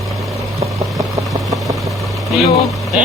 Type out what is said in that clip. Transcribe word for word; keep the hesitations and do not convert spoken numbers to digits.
Jo.